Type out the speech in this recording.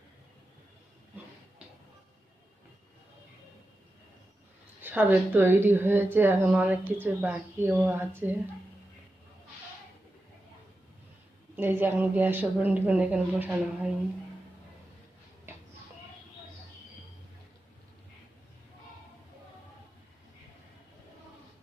সবে তৈরি হয়েছে, এখন অনেক কিছু বাকিও আছে। এই যে এখন গ্যাস ওভেন টোভেন এখানে বসানো হয়নি।